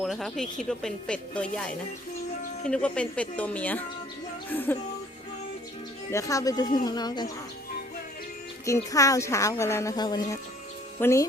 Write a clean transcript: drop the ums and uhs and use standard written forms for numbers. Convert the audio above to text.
นะคะ พี่คิดว่าเป็นเป็ดตัวใหญ่นะ พี่นึกว่าเป็นเป็ดตัวเมีย เดี๋ยวเข้าไปดูน้องๆกัน กินข้าวเช้ากันแล้วนะคะ วันนี้